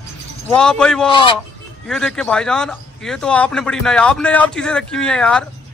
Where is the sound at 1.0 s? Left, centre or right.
Centre.